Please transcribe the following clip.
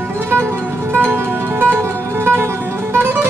(no speech)